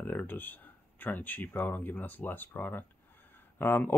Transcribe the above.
They're just trying to cheap out on giving us less product.